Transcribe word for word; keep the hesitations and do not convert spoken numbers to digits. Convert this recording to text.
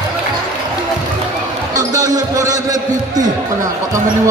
Daw yung four hundred fifty. Pala, baka maniwala.